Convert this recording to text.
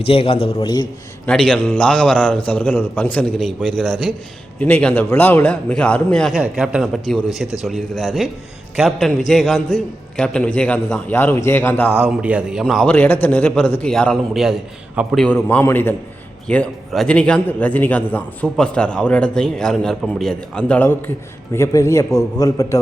விஜயகாந்த் அவர் வழியில் நடிகர் ராகவா லாரன்ஸ் அவர்கள் ஒரு ஃபங்க்ஷனுக்கு இன்றைக்கி போயிருக்கிறாரு. இன்றைக்கி அந்த விழாவில் மிக அருமையாக கேப்டனை பற்றி ஒரு விஷயத்தை சொல்லியிருக்கிறாரு. கேப்டன் விஜயகாந்த் கேப்டன் விஜயகாந்த் தான், யாரும் விஜயகாந்தா ஆக முடியாது. ஏன்னா அவர் இடத்த நிரப்புறதுக்கு யாராலும் முடியாது. அப்படி ஒரு மாமனிதன். ரஜினிகாந்த் ரஜினிகாந்த் தான், சூப்பர் ஸ்டார். அவர் இடத்தையும் யாரும் நிரப்ப முடியாது. அந்த அளவுக்கு மிகப்பெரிய புகழ்பெற்ற.